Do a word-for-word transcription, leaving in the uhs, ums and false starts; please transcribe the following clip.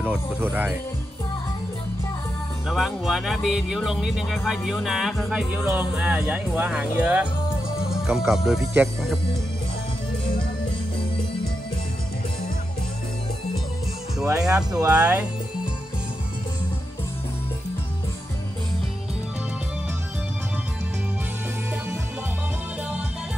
โนดขอโทษได้ ระวังหัวนะบีผิวลงนิดนึงค่อยๆผิวนะค่อยๆผิวลงอ่าอย่าให้หัวหางเยอะ กำกับโดยพี่แจ็คนะครับ สวยครับสวย